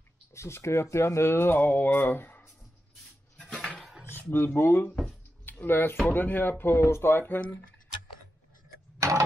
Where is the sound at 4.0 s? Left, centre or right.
Left.